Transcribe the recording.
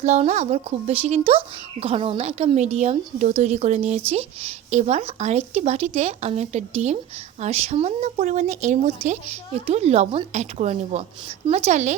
পাতলাও না, আবার খুব বেশি কিন্তু ঘনও না, একটা মিডিয়াম do তৈরি করে নিয়েছি। এবার আরেকটি বাটিতে আমি একটা ডিম আর সামান্য পরিমাণে এর মধ্যে একটু লবণ অ্যাড করে নেব। তোমরা চাইলে।